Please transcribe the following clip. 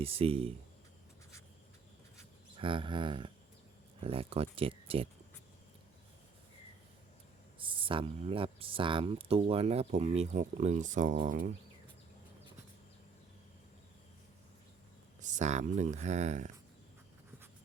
4 5 5 และก็ 77 สำหรับ 3 ตัวนะผมมี 612 315